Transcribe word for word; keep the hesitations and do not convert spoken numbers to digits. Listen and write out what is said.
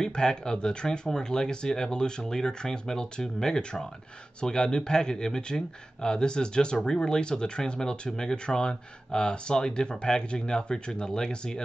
Repack of the Transformers Legacy Evolution Leader Transmetal two Megatron. So we got a new packet imaging. Uh, this is just a re-release of the Transmetal two Megatron, uh, slightly different packaging now featuring the Legacy